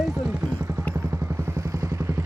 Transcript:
চলেছি।